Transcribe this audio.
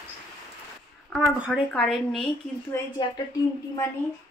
আমার ঘরে কারেন্ট নেই, কিন্তু এই যে একটা টিমটিমানি।